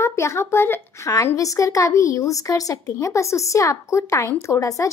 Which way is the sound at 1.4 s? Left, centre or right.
Left.